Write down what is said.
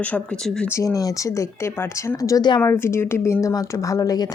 সব কিছু গুছিয়ে নিয়েছে, দেখতেই পারছেন। যদি আমার ভিডিওটি বিন্দুমাত্র ভালো লেগে